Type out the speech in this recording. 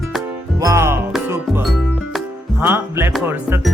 Wow, super. हाँ, black forest.